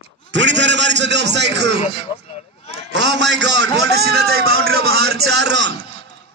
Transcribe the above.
ପୁଣି ଥରେ ମାରିଛନ୍ତି ଅଫ ସାଇଡ୍ କୁ। ଓ ମାଇ ଗଡ୍, ବଲଟି ସିଧା ଯାଇ ବାଉଣ୍ଡ୍ରିର ବାହାର, 4 ରନ୍।